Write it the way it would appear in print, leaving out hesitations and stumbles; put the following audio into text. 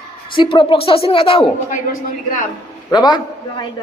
Ciprofloxacin nggak tahu? 2 kali 200 mg. Berapa? 2 kali.